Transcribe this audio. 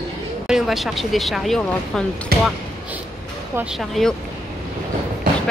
Allez, on va chercher des chariots. On va en prendre trois chariots. Je sais pas.